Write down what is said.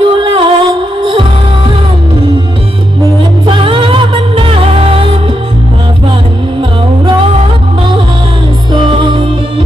อยู่หลังห้าง เหมือนฟ้าบันดาลพาฝันเมารถมาส่ง